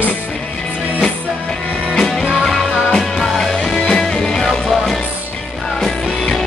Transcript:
Sleeps me Saturday night.